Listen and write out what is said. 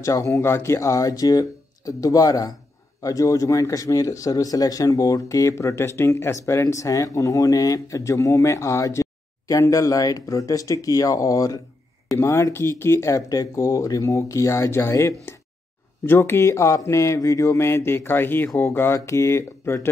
चाहूँगा कि आज दोबारा जो Jammu and Kashmir service selection board के प्रोटेस्टिंग एस्पिरेंट्स हैं, उन्होंने जम्मू में आज candle light protest किया और डिमांड की कि एपटेक को रिमूव किया जाए, जो कि आपने वीडियो में देखा ही होगा कि प्रोटेस्ट।